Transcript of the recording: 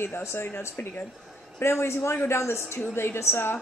though, so, you know, it's pretty good. But anyways, you want to go down this tube that you just saw.